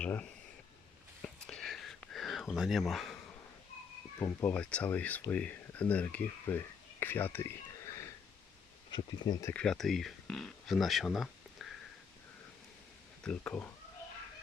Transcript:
Że ona nie ma pompować całej swojej energii w kwiaty i przekwitnięte kwiaty i w nasiona, tylko.